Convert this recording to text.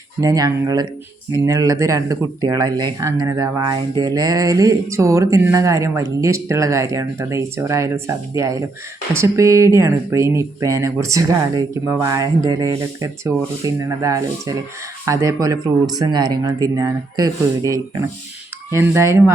പിന്നെ ഞങ്ങൾ പിന്നെ ഉള്ളത് രണ്ട് കുട്ടികളല്ലേ. അങ്ങനെ ദാ വാഴന്റെ ഇലയിൽ ചോറ് തിന്നുന്ന കാര്യം വലിയ ഇഷ്ടമുള്ള കാര്യമാണ് കേട്ടോ. നെയ്ച്ചോറായാലും സദ്യ ആയാലും. പക്ഷെ പേടിയാണ് ഇപ്പോൾ ഈ നിപ്പേനെ കുറിച്ചൊക്കെ ആലോചിക്കുമ്പോൾ, വാഴന്റെ ഇലയിലൊക്കെ ചോറ് തിന്നണത് ആലോചിച്ചാൽ. അതേപോലെ ഫ്രൂട്ട്സും കാര്യങ്ങളും തിന്നാനൊക്കെ പേടിയായിക്കണം. എന്തായാലും.